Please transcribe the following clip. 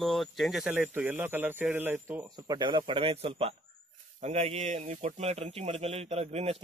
Changes ಎಲ್ಲ ಇತ್ತು, yellow colour shade ಎಲ್ಲ ಇತ್ತು, ಸ್ವಲ್ಪ ಡೆವಲಪ್ ಕಡಿಮೆ ಇತ್ತು ಸ್ವಲ್ಪ. ಹಂಗಾಗಿ ನೀವು ಕೊಟ್ಟ ಮೇಲೆ ಟ್ರಂಚಿಂಗ್ ಮಾಡಿದ್ಮೇಲೆ ಈ ತರ ಗ್ರೀನ್ನೆಸ್.